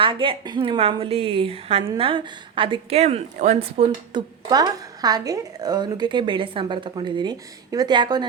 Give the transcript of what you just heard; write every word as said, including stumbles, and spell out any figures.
ಹಾಗೆ ಮಾಮೂಲಿ ಅನ್ನ, ಅದಕ್ಕೆ ಒಂದು ಸ್ಪೂನ್ ತುಪ್ಪ, ಹಾಗೆ ನುಗ್ಗೆಕಾಯಿ ಬೇಳೆ ಸಾಂಬಾರು ತೊಗೊಂಡಿದ್ದೀನಿ. ಇವತ್ತು ಯಾಕೋ.